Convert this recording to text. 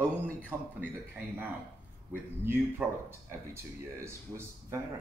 Only company that came out with new product every 2 years was Wera.